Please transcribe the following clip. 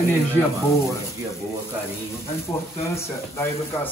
Energia boa. Energia boa, carinho. A importância da educação.